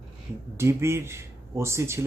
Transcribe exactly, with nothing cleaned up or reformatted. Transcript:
ডিবির OC ছিলেন।